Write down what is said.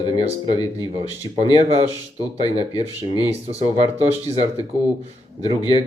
Wymiar sprawiedliwości, ponieważ tutaj na pierwszym miejscu są wartości z artykułu 2.